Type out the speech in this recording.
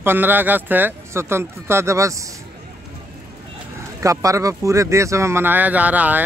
15 अगस्त है, स्वतंत्रता दिवस का पर्व पूरे देश में मनाया जा रहा है।